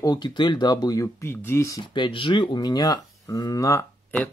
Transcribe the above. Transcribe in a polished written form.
Oukitel WP10 5G у меня на